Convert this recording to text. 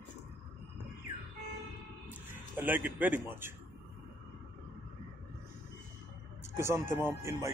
I like it very much. Chrysanthemum in my